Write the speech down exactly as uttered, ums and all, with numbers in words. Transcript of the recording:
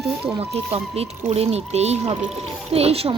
তোমাকে কমপ্লিট করে নিতেই হবে। তো এই।